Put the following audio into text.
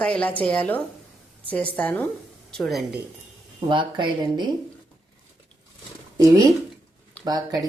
ఎలా చేయాలో చేస్తాను చూడండి. వాక్కాయలండి ఇవి బాగా కడిగి.